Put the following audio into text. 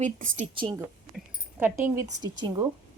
With stitching, cutting with stitching.